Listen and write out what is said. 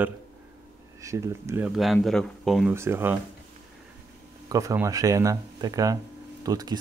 Ще для блендера повно всього. Кофемашина така. Тут.